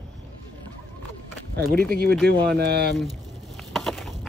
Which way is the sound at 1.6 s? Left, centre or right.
Right.